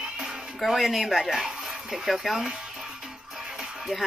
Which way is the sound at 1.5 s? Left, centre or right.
Centre.